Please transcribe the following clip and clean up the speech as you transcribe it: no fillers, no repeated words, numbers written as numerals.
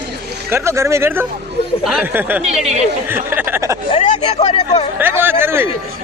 કરતો ગરમી કરતો. એક વાર ગરમી.